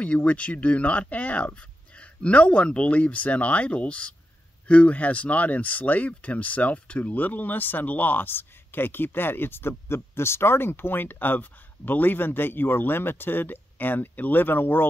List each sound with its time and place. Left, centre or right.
0.0 s speech: centre